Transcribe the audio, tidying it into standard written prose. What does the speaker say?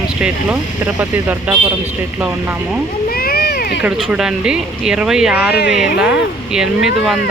స్ట్రీట్లో, తిరుపతి దొడ్డాపురం స్ట్రీట్లో ఉన్నాము. ఇక్కడ చూడండి, 26,800.